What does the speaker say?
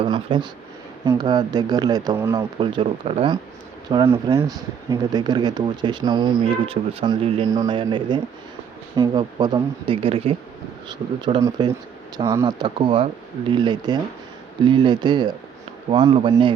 Friends, ఇంకా దగ్గరలో అయితే ఉన్నాం పూల చెరువు కాడ. చూడండి ఫ్రెండ్స్, ఇంకా దగ్గరికి అయితే వచ్చేసినాము. మీకు చూపిస్తాను నీళ్ళు ఎన్ని ఉన్నాయి అనేది. ఇంకా పోదాం దగ్గరికి. చూడండి ఫ్రెండ్స్, చాలా తక్కువ నీళ్ళు అయితే వానలు పడినాయి.